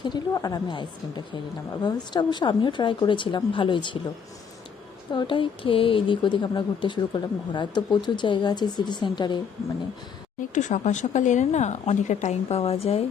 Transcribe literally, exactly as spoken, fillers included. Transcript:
খেয়ে নিল আর আমি আইসক্রিমটা খেয়ে নিলাম। আর বাবলসটা অবশ্য আমিও ট্রাই করেছিলাম, ভালোই ছিল। তো ওটাই খেয়ে এদিক ওদিক আমরা ঘুরতে শুরু করলাম। ঘোরার তো প্রচুর জায়গা আছে সিটি সেন্টারে, মানে একটু সকাল সকাল এলে না অনেকটা টাইম পাওয়া যায়।